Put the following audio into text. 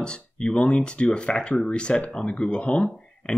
You will need to do a factory reset on the Google Home, and